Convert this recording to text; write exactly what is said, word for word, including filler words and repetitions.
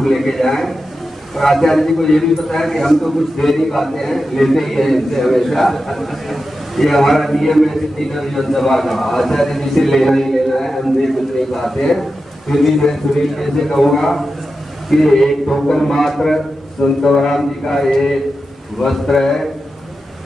लेके जाएं। और आचार्य जी को ये भी पता है कि हम तो कुछ दे नहीं पाते हैं, लेते ही हैं इनसे हमेशा। ये हमारा नियम है सिद्धि नवजीवन सभा का, आचार्य जी से लेना ही लेना है, हम दे कुछ नहीं पाते हैं। फिर भी मैं सुनील जी से कहूँगा कि एक टोकन मात्र संत कंवरराम जी का ये वस्त्र है।